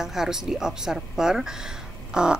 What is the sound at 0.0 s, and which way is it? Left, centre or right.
Speech, centre.